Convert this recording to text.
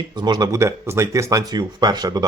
можна буде знайти станцію вперше додати.